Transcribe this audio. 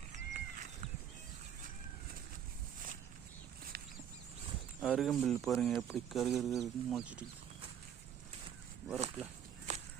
அருகம்பில் பாருங்கள் எப்படி கரு கரு கருன்னு முளைச்சிட்டு வரப்பில்.